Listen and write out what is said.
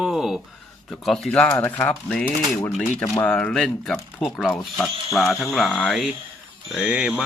เจ้ากอซิล่านะครับนี่วันนี้จะมาเล่นกับพวกเราสัตว์ปลาทั้งหลาย นี่มา